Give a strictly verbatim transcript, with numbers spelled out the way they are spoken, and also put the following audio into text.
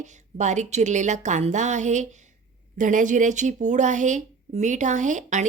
बारीक चिरलेला कांदा आहे, धण्या जिऱ्याची पूड आहे, मीठ आहे आणि.